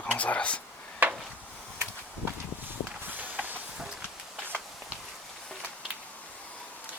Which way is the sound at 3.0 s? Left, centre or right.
Right.